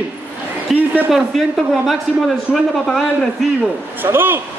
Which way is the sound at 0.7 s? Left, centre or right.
Centre.